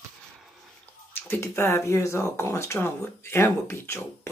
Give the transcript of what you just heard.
55 years old, going strong, and will beat your butt.